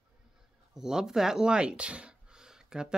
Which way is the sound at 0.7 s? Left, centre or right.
Centre.